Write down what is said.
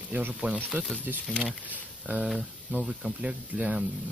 Я уже понял, что это. Здесь у меня новый комплект для